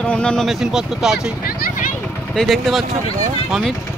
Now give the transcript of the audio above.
অন্যান্য মেশিনপত্র তো আছেই, এই দেখতে পাচ্ছ অমিত।